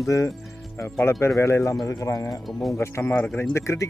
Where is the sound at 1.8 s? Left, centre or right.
Left.